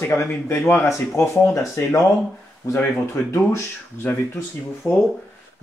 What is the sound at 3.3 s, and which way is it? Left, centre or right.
Speech, left.